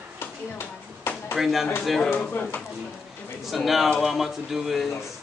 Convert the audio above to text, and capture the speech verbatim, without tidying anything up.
Bring down the zero. So now what I'm about to do is.